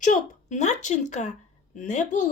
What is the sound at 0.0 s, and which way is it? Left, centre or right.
Speech, left.